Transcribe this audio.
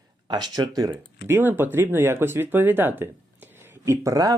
H4. Білим потрібно якось відповідати. І